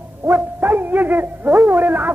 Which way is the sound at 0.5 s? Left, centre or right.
Right.